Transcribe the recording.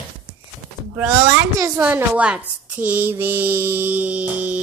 Bro, I just want to watch TV.